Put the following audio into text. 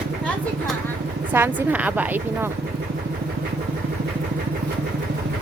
35 35 ใบพี่น้อง